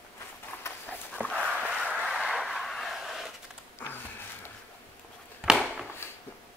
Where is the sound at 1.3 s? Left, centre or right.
Centre.